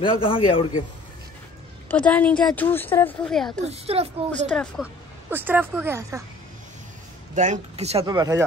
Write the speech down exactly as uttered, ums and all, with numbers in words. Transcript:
बिलाल कहाँ गया उड़ के? पता नहीं चाचू, उस तरफ को गया था। उस तरफ को, उस तरफ को, उस तरफ को गया था। दाइम किस छत पे बैठा जा।